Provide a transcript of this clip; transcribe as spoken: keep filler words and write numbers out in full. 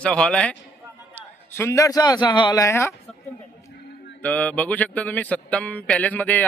असा हॉल आहे, सुंदरसा असा हॉल आहे हा. तर बघू शकता तुम्ही, सत्यम पॅलेसमध्ये.